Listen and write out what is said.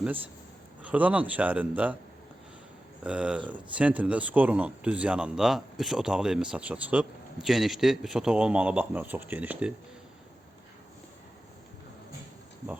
Xırdalan şəhərində sentrində Skorunun düz yanında 3 otaqlı evimiz satışa çıxıb. Genişdir. 3 otaq olmağına baxmayaraq çox genişdir. Bax.